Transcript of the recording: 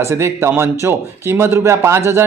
પાસેથી એક તમંચો કિંમત રૂપિયા 5,000.